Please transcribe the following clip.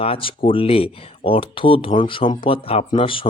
কাজ করলে অর্থ ধন সম্পদ আপনার।